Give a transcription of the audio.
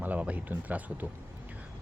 मला बाबा इथून त्रास होतो.